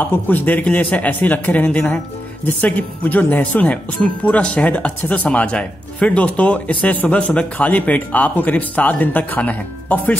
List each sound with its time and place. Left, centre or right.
0.0 s speech: left